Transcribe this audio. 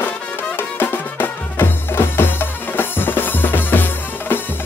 (no speech)